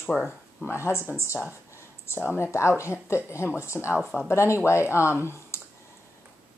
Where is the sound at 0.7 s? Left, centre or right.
Left.